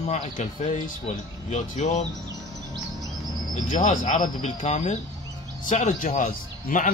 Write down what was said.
كالفيس واليوتيوب. الجهاز عربي بالكامل. سعر الجهاز مع.